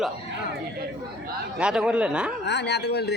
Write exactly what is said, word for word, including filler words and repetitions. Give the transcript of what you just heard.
నేత గొర్రెలేనా? నేత గొర్రె.